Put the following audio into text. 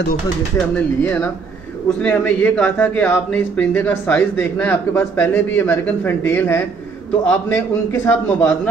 दोस्तों जिससे हमने लिए है ना, उसने हमें ये कहा था कि आपने इस परिंदे का साइज़ देखना है, आपके पास पहले भी अमेरिकन फैंटेल हैं तो आपने उनके साथ मुवाज़ना।